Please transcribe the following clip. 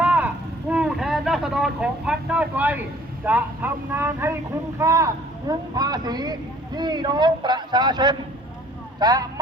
ผู้แทนราษฎรของพรรคก้าวไกล จะทำงานให้คุ้มค่าคุ้มภาษีพี่น้องประชาชน จะ